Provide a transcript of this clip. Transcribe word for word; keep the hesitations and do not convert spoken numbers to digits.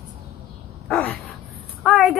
Alright.